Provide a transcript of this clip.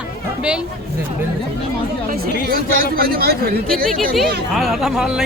Bell किती किती? हा, आता माल नाही.